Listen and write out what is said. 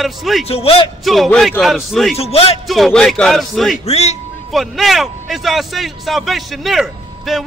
Of sleep. To what? To awake out of sleep. To what? To awake out of sleep. Read. For now is our salvation nearer than